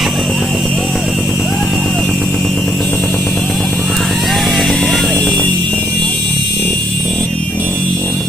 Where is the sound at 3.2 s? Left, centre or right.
Centre.